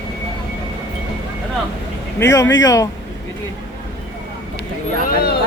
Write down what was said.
Ano? Migo, migo.